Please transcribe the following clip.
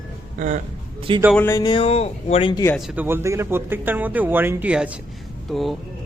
399-এও warranty আছে। তো বলতে গেলে প্রত্যেকটার মধ্যে ওয়ারেন্টি আছে। তো।